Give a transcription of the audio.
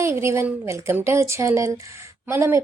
Everyone, welcome to our channel. మనం.